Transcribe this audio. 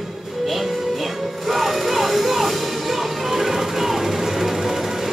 One mark. Go, go, go! Go, go, go, go!